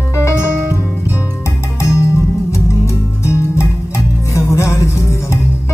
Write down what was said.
Ikakudali.